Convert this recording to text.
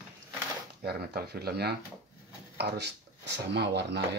Hair metal filmnya harus sama warna ya.